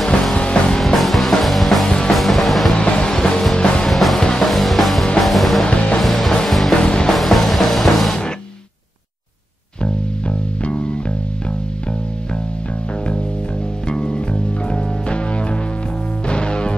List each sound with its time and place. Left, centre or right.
0.4 s music: left
0.7 s music: centre
1.9 s music: centre
2.1 s music: centre
2.7 s music: left
3.8 s music: centre
4.2 s music: centre
4.5 s music: centre
5.7 s music: left
5.9 s music: centre
6.8 s music: centre
7.2 s music: centre
13.8 s music: centre
16.3 s music: centre